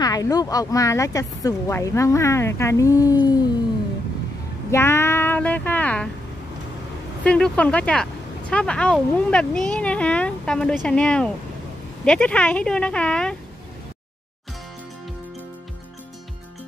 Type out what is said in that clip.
ถ่ายรูปออกมาแล้วจะสวยมากๆเลยค่ะนี่ ยาวเลยค่ะ ซึ่งทุกคนก็จะชอบเอามุมแบบนี้นะคะตามมาดู Channel เดี๋ยวจะถ่ายให้ดูนะคะ